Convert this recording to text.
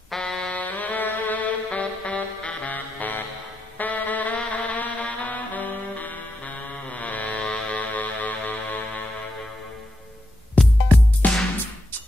(no speech)